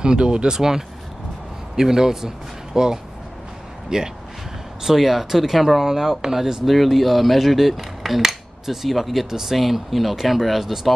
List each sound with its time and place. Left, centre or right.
0.0 s speech: right
4.8 s speech: centre
6.6 s speech: centre
8.2 s a sound: centre
9.6 s speech: centre